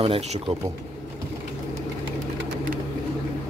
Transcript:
An extra couple.